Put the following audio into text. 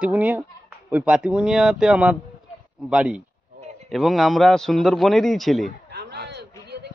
পাতিবুনিয়া, ওই পাতিবুনিয়াতে আমার বাড়ি এবং আমরা সুন্দরবনেরই ছেলে।